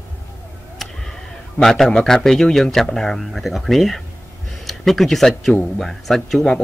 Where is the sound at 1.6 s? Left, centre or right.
Centre.